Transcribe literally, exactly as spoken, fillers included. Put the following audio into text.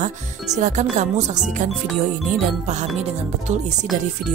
Silakan kamu saksikan video ini dan pahami dengan betul isi dari video.